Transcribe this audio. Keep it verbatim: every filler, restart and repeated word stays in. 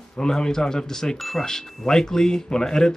I don't know how many times I have to say crush. Likely, when I edit